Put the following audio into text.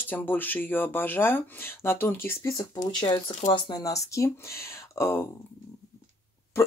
Тем больше ее обожаю. На тонких спицах получаются классные носки.